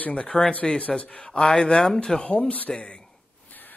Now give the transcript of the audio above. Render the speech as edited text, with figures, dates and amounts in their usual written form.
The currency, he says, I them to homestaying.